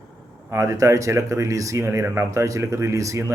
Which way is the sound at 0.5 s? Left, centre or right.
Right.